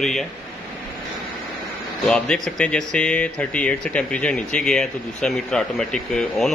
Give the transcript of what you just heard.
रही है। तो आप देख सकते हैं जैसे 38 से टेम्परेचर नीचे गया है तो दूसरा metre automatic on.